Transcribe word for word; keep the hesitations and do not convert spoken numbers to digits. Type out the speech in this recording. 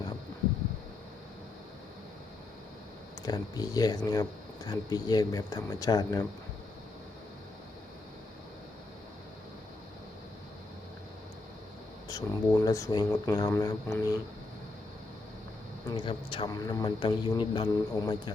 ครับ การปีแยกนะครับ การปีแยกแบบธรรมชาตินะครับ สมบูรณ์และสวยงดงามนะครับตรงนี้ นี่ครับฉ่ำน้ำมันตังอิ้วนี่ดันออกมาจาก